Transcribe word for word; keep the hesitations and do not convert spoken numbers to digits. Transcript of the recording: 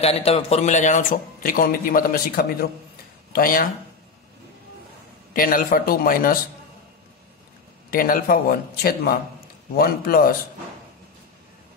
આની તમે ફોર્મ્યુલા જાણો છો ત્રિકોણમિતિમાં તમે શીખ્યા મિત્રો તો અહીંયા tan alpha two minus tan alpha one છેદમાં વન પ્લસ.